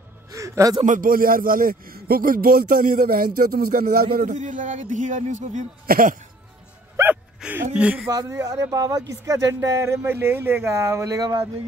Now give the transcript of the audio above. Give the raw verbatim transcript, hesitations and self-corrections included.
ऐसा मत बोल यार साले, वो कुछ बोलता नहीं है तो बहन चो तुम उसका नजारा मत उठा। फिर ये लगा के दिखेगा नहीं उसको फिर। अरे फिर बाद में अरे बाबा किसका झंडा है, अरे मैं ले ही लेगा बोलेगा बाद में।